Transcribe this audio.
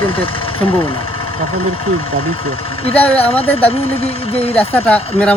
সম্ভব না। আপনাদের কি দাবি কি? এটা আমাদের দাবি হলো কি যে এই রাস্তাটা মেরামত।